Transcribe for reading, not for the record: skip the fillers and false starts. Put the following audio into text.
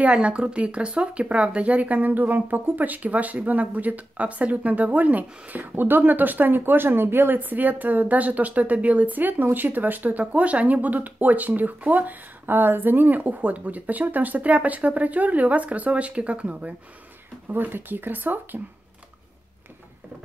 Реально крутые кроссовки, правда, я рекомендую вам к покупочке, ваш ребенок будет абсолютно довольный. Удобно то, что они кожаные, белый цвет, даже то, что это белый цвет, но учитывая, что это кожа, они будут очень легко, за ними уход будет. Почему? Потому что тряпочкой протерли, у вас кроссовочки как новые. Вот такие кроссовки.